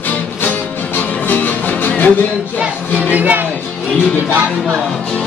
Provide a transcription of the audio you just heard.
And then just to be right, you divide love.